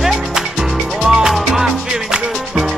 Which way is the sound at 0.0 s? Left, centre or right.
Centre.